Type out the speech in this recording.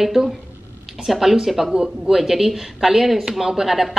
Itu siapa lu, siapa gue. Jadi kalian yang mau beradaptasi.